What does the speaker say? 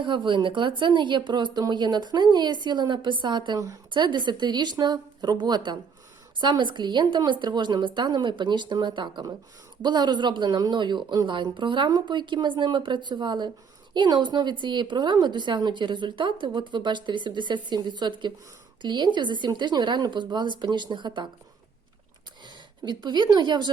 Виникла. Це не є просто моє натхнення, я сіла написати. Це 10-річна робота саме з клієнтами з тривожними станами і панічними атаками. Була розроблена мною онлайн-програма, по якій ми з ними працювали. І на основі цієї програми досягнуті результати. От ви бачите, 87% клієнтів за 7 тижнів реально позбувались панічних атак. Відповідно, я вже